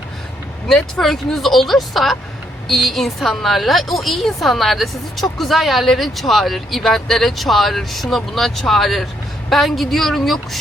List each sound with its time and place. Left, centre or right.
0.7 s speech: centre